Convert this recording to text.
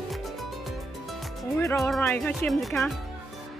โอ้ยรออะไรคะชิมสิคะ